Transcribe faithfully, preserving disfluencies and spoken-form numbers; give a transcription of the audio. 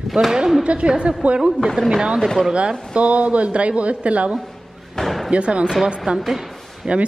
Bueno, ya los muchachos ya se fueron, ya terminaron de colgar todo el drywall de este lado. Ya se avanzó bastante. Ya mis